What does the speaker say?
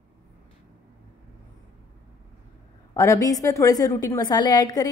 और अभी इसमें थोड़े से रूटीन मसाले ऐड करें।